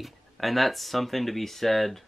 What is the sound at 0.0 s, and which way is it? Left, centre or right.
Speech, centre.